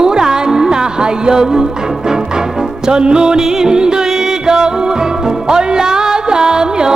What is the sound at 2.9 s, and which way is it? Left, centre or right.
Music, right.